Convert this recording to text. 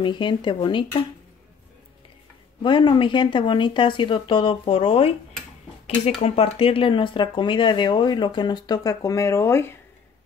Mi gente bonita. Bueno, mi gente bonita, ha sido todo por hoy. Quise compartirles nuestra comida de hoy, lo que nos toca comer hoy.